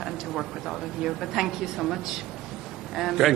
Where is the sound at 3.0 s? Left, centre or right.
Centre.